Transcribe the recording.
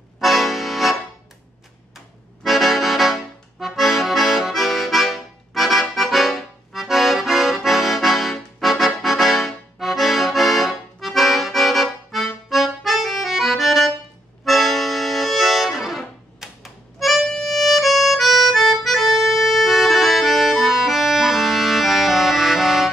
(no speech)